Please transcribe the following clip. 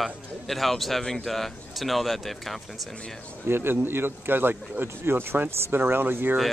It helps having to know that they have confidence in me. Yeah, and you know, guys like you know, Trent's been around a year.